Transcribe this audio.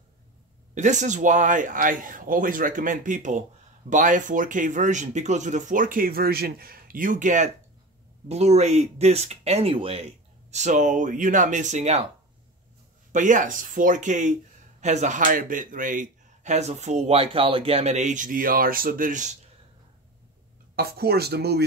This is why I always recommend people buy a 4K version, because with a 4K version, you get Blu-ray disc anyway, so you're not missing out. But yes, 4K has a higher bit rate, has a full wide color gamut HDR, so there's, of course, the movie.